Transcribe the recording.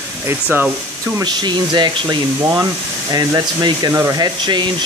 It's two machines actually in one, and let's make another head change.